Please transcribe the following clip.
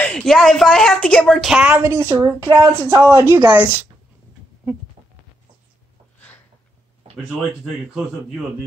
Yeah, if I have to get more cavities or root canals, it's all on you guys. Would you like to take a close-up view of these?